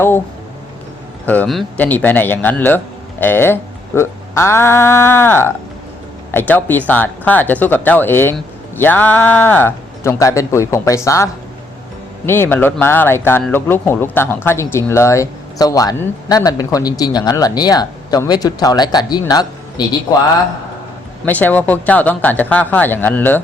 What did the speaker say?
ว เหิมจะหนีไปไหนอย่างนั้นเหรอ เอ๋เอออ้า ไอ้เจ้าปีศาจข้าจะสู้กับเจ้าเองย่าจงกลายเป็นปุ๋ยผงไปซะ นี่มันรถม้าอะไรกันลกลูกหูลูกตาของข้าจริง ๆ เลย สวรรค์นั่นมันเป็นคนจริง ๆ อย่างนั้นเหรอเนี่ย จอมเวทชุดเทาไร้กัดยิ่งนัก หนีดีกว่า ไม่ใช่ว่าพวกเจ้าต้องการจะฆ่าข้าอย่างนั้นเหรอ